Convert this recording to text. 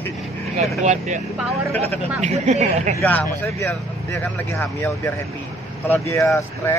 Nggak kuat ya. Power of Mak Putih. Enggak, maksudnya biar dia kan lagi hamil, biar happy. Kalau dia stres.